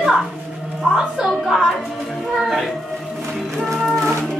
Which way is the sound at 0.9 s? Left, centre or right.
Centre.